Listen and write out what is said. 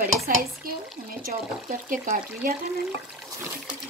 बड़े साइज के, उन्हें चॉप करके काट लिया था मैंने।